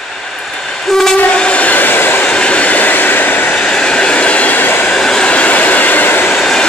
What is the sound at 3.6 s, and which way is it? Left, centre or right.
Train, centre.